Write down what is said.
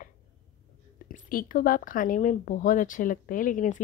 सीख कबाब खाने में बहुत अच्छे लगते हैं, लेकिन इसकी